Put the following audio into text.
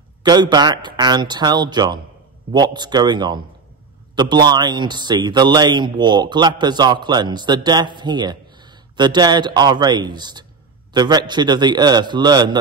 Go back and tell John what's going on. The blind see, the lame walk, lepers are cleansed, the deaf hear, the dead are raised, the wretched of the earth learn that